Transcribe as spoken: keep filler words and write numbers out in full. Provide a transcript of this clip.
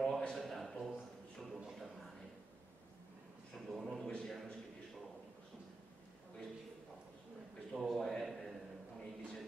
È saltato il soggiorno stamane, un soggiorno dove si erano iscritti solo otto persone. Questo, questo è eh, un indice.